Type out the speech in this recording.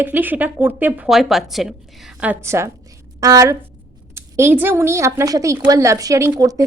সেটা করতে ভয় পাচ্ছেন। আচ্ছা, আর এই যে উনি আপনার সাথে ইকুয়াল লাভ শেয়ারিং করতে